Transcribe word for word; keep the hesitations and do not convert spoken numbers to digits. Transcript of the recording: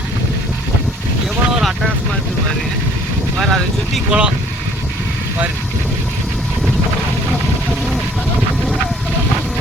எவ்வளோ ஒரு அட்டகாசமாக இருக்குது பாருங்க. பாரு, அதை சுற்றி குளம் பாரு.